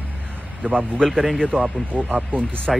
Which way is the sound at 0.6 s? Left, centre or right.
Right.